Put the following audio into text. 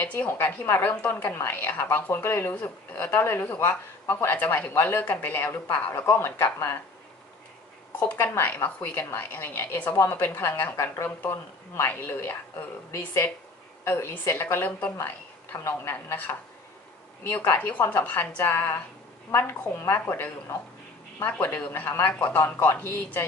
จี้ของการที่มาเริ่มต้นกันใหม่อะค่ะ บางคนก็เลยรู้สึกเต้าเลยรู้สึกว่าบางคนอาจจะหมายถึงว่าเลิกกันไปแล้วหรือเปล่า แล้วก็เหมือนกลับมา คบกันใหม่มาคุยกันใหม่อะไรเงี้ย Ace of Wands มันเป็นพลังงานของการเริ่มต้นใหม่เลยอะเออ reset เออ reset แล้วก็เริ่มต้นใหม่ทำนองนั้นนะคะ มีโอกาสที่ความสัมพันธ์จะมั่นคงมากกว่าเดิมเนาะ มากกว่าเดิมนะคะ มากกว่าตอนก่อนที่จะ